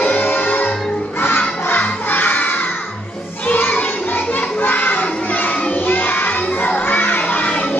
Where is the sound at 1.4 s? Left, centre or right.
Left.